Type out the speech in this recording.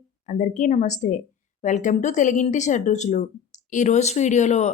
అందరికీ నమస్తే. Welcome to తెలుగింటి షడ్రుచులు. ఈరోజు వీడియోలో